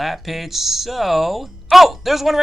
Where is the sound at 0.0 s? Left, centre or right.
Centre.